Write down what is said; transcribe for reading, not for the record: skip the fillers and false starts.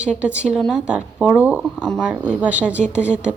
একটা ছিল না, তারপরও আমার ওই বাসায় যেতে যেতে।